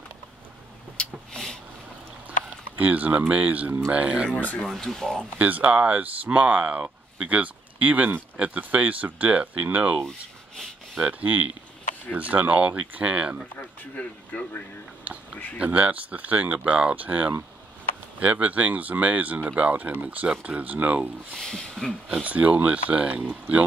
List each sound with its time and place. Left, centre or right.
0.9 s a sound: centre
2.8 s speech: right
4.4 s speech: left
4.6 s speech: centre
5.4 s speech: right
10.0 s speech: centre
11.0 s speech: right
13.6 s speech: left
15.6 s speech: right
21.4 s speech: centre
22.2 s speech: right